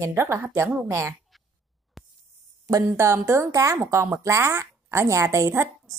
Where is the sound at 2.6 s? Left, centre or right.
Right.